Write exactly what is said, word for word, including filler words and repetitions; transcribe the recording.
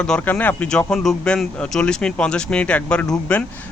দরকার নেই। আপনি যখন ঢুকবেন চল্লিশ মিনিট পঞ্চাশ মিনিট একবার ঢুকবেন।